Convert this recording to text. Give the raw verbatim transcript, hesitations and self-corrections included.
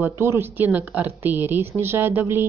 Стенок артерий, снижая давление.